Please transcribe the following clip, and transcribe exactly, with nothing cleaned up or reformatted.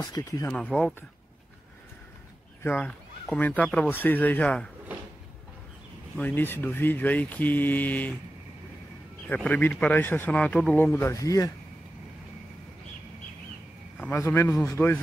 Aqui já na volta. Já comentar para vocês aí já no início do vídeo aí que é proibido parar e estacionar todo o longo da via. Há mais ou menos uns dois